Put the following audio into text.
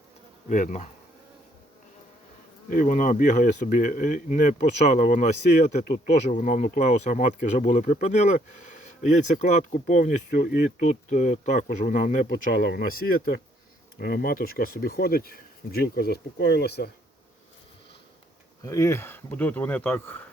Видно. І вона бігає собі. Не почала вона сіяти, тут теж вона в нуклеуса матки вже були припинили яйцекладку повністю, і тут також вона не почала вона сіяти. Маточка собі ходить, бджілка заспокоїлася. І будуть вони так.